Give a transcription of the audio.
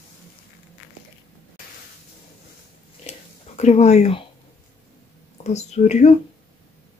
Покрываю глазурью.